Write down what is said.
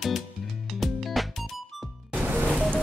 (no speech)